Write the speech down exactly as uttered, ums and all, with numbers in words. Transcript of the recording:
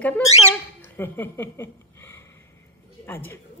करना था। आजा।